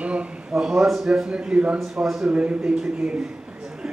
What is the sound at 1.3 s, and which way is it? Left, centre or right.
Speech, right.